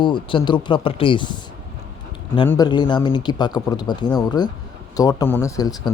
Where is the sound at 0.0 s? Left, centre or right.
Centre.